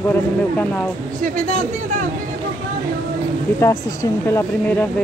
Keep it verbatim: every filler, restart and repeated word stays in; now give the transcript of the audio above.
Agora no meu canal e está assistindo pela primeira vez.